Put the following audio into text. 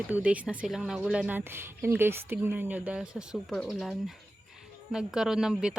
2 days na silang naulanan. And guys, tignan nyo, dahil sa super ulan, nagkaroon ng bitak.